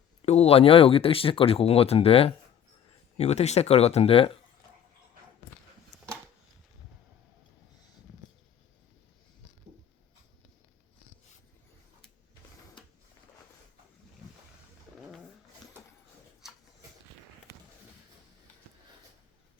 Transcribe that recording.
요거 아니야? 여기 택시 색깔이 그거 같은데. 이거 택시 색깔 같은데.